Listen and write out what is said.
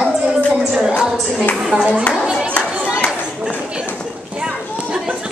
Center up to Melinda.